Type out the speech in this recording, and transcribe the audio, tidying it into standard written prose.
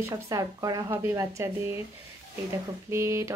সব সার্ভ করা হবে বাচ্চাদের। এই দেখো প্লেট।